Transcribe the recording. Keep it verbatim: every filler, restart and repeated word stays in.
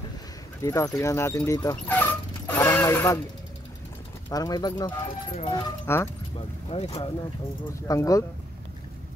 Dito, tingnan natin dito. Parang may bag. Parang may bag, no? Ha? Bag. Ay, sana, pang golf. Pang golf?